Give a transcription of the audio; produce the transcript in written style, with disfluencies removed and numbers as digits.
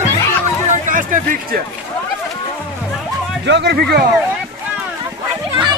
কাজটা ফিকছে, জোর করে ফিকো।